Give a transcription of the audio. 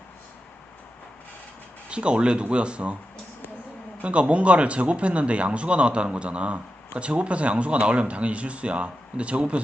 T가 원래 누구였어? 그러니까 뭔가를 제곱했는데 양수가 나왔다는 거잖아. 그러니까 제곱해서 양수가 나오려면 당연히 실수야. 근데 제곱해서